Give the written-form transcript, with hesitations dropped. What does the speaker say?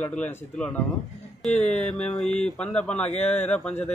కట్టలేని స్థితిలో ఉన్నాము. మేము ఈ పని తప్ప నాకు ఏ పంచాయతీ.